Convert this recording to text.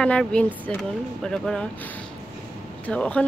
রানার beans দেখুন বড় বড়। তো এখন।